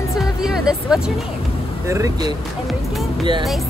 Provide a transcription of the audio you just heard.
Two of you or this, what's your name? Enrique. Enrique? Yeah. Nice.